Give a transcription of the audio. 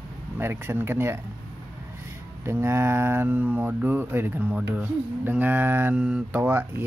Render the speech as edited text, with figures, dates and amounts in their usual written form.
Merek Sanken ya. Dengan modul dengan toa.